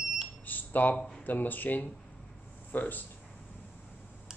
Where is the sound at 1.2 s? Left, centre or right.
Left.